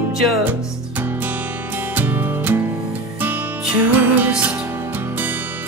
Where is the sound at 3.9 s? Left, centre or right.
Right.